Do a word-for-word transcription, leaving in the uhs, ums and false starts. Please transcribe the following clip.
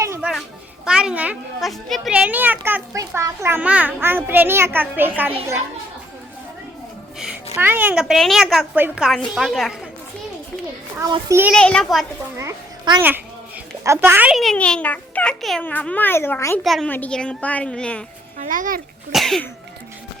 போலாம். பாருங்க, ஃபர்ஸ்ட் பிரணி அக்காவுக்கு போய் பார்க்கலாமா? வாங்க, பிரணி அக்காவுக்கு போய் காமிக்கலாம். வாங்க, எங்க பிரணி அக்காவுக்கு போய் காமி பார்க்கலாம். ஆமாம், சீலையெல்லாம் பார்த்துக்கோங்க. வாங்க, அ, பாருங்கங்க, எங்கள் அக்காவுக்கு எங்கள் அம்மா இது வாங்கி தர மாட்டேங்கிறாங்க. பாருங்களேன், அழகா இருக்கு.